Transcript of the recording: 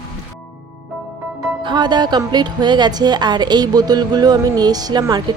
খাওয়া দাওয়া কমপ্লিট হয়ে গেছে। আর এই বোতলগুলো আমি নিয়ে এসেছিলাম মার্কেট।